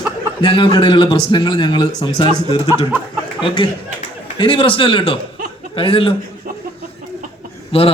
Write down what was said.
ഞങ്ങൾക്കിടയിലുള്ള പ്രശ്നങ്ങൾ ഞങ്ങൾ സംസാരിച്ച് തീർത്തിട്ടുണ്ട്. ഓക്കെ, ഇനി പ്രശ്നമില്ല കേട്ടോ, കഴിഞ്ഞല്ലോ. വേറെ.